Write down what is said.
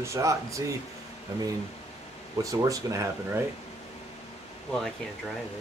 A shot and see. I mean, what's the worst going to happen, right? Well, I can't drive it.